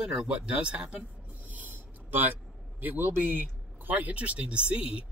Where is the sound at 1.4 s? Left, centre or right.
Right.